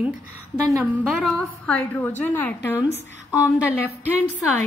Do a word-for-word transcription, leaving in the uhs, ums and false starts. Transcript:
The number of hydrogen atoms on the left hand side.